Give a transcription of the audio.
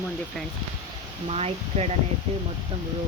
ఉంది ఫ్రెండ్స్. మా ఇక్కడనైతే మొత్తం.